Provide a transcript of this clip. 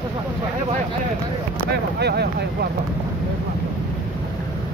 Ayo, ayo, ayo, ayo, ayo, ayo, keluar, keluar.